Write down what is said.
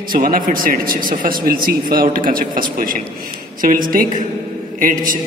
So one of its edge. So first we'll see how to construct first position. So we'll take edge.